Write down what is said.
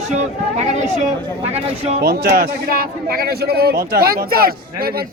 পাকা 900, পাকা 900। 50। পাকা 900। 50, 50।